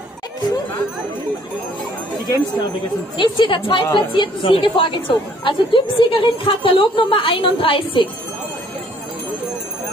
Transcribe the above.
Ist sie der zweitplatzierten Ziege vorgezogen. Also Typsiegerin Katalog Nummer 31.